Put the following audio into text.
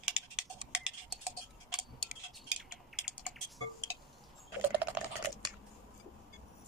(no speech)